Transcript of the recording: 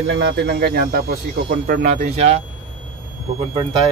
Lang natin ng ganyan, tapos i-confirm natin siya. I-confirm tayo.